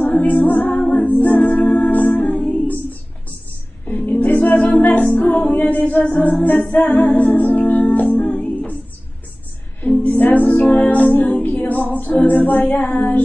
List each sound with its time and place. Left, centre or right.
0.0 s music: left
0.8 s a capella: left
2.7 s a sound: left
3.8 s a capella: left
9.8 s music: left